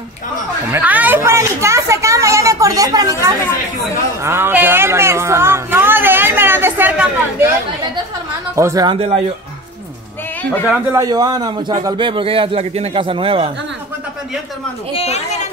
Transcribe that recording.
Ah, es para mi casa, cama, ya me acordé, es para mi casa. Ah, o sea, de la Joana. No, de Elmer han de ser, cama. De Elmer. O sea, de la Joana, muchacha, tal vez, porque ella es la que tiene casa nueva. Cuenta pendiente, hermano. De Elmer.